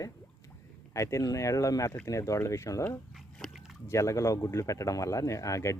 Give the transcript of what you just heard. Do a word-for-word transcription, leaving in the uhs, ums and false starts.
అయితే నీళ్ళలో మేత తినే దూడల విషయంలో జలగలో గుడ్లు పెట్టడం వల్ల ఆ గడ్డి.